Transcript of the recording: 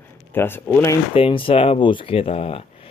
Tras una intensa búsqueda.